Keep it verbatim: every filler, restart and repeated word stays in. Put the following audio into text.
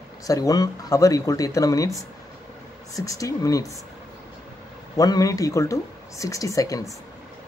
Sorry, one hour equal to எத்தனை minutes? Sixty minutes. One minute equal to sixty seconds.